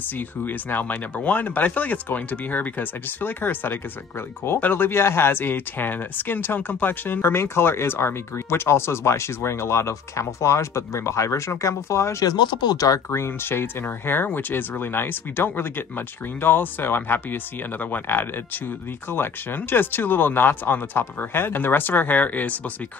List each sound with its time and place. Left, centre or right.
0.5 s speech: left
12.2 s speech: left
13.1 s speech: left